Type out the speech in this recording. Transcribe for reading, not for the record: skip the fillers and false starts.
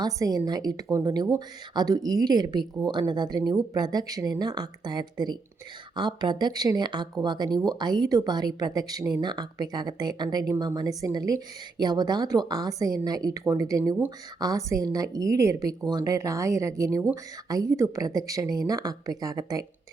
ಆಸೆಯನ್ನು ಇಟ್ಕೊಂಡು ನೀವು ಅದು ಈಡೇರಬೇಕು ಅನ್ನೋದಾದರೆ ನೀವು ಪ್ರದಕ್ಷಿಣೆಯನ್ನು ಹಾಕ್ತಾ ಇರ್ತೀರಿ. ಆ ಪ್ರದಕ್ಷಿಣೆ ಹಾಕುವಾಗ ನೀವು 5 ಬಾರಿ ಪ್ರದಕ್ಷಿಣೆಯನ್ನು ಹಾಕಬೇಕಾಗತ್ತೆ. ಅಂದರೆ ನಿಮ್ಮ ಮನಸ್ಸಿನಲ್ಲಿ ಯಾವುದಾದ್ರೂ ಆಸೆಯನ್ನು ಇಟ್ಕೊಂಡಿದ್ರೆ ನೀವು ಆಸೆಯನ್ನು ಈಡೇರಬೇಕು ಅಂದರೆ ರಾಯರಿಗೆ ನೀವು 5 ಪ್ರದಕ್ಷಿಣೆಯನ್ನು ಹಾಕಬೇಕಾಗತ್ತೆ.